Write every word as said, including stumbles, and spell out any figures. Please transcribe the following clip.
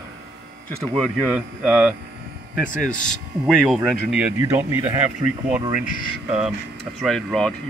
Just a word here, uh, this is way over-engineered. You don't need to have three quarter inch um, a threaded rod.